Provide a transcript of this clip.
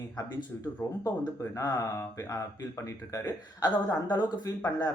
அப்படின்னு சொல்லிட்டு ரொம்ப வந்து பார்த்தீங்கன்னா ஃபீல் பண்ணிட்டு இருக்காரு. அதாவது அந்த அளவுக்கு ஃபீல் பண்ணல.